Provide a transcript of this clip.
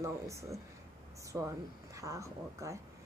弄死，算他活该。